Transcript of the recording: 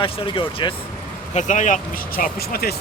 Araçları göreceğiz. Kaza yapmış, çarpışma.